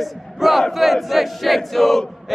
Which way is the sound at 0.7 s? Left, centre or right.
Centre.